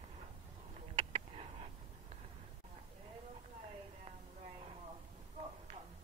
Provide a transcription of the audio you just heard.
That little play down the rein whilst the foot comes.